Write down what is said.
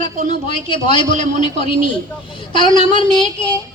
কোনো ভয়কে ভয় বলে মনে করিনি, কারণ আমার মেয়েকে।